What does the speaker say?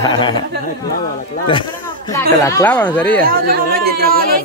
Se la clavan sería.